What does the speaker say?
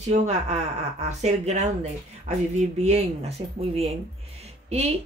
A ser grande, a vivir bien, a ser muy bien. Y